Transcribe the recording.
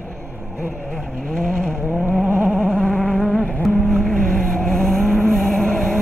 (no speech)